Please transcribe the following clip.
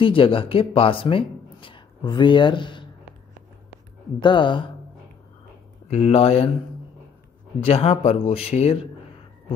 जगह के पास में, where the lion, जहाँ पर वो शेर।